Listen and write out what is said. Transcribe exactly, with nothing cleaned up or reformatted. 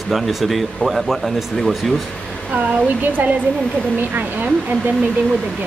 Done yesterday. What, what anesthetic was used? Uh, we give xylazine and ketamine I M and then maintain with the gas.